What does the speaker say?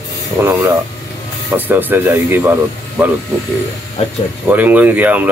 তখন আমরা আস্তে আস্তে যাই গিয়ে ভারতমুখী হইয়া। আচ্ছা, আচ্ছা। করিমগঞ্জ গিয়া আমরা।